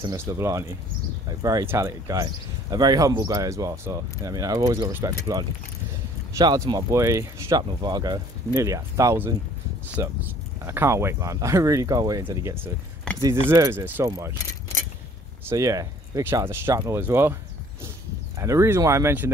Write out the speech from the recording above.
To Mr. Blani, like, very talented guy, a very humble guy as well. So I mean, I've always got respect for Blani. Shout out to my boy Strapnel Varga, nearly at 1,000 subs. I can't wait, man. I really can't wait until he gets it, because he deserves it so much. So yeah, big shout out to Strapnel as well. And the reason why I mentioned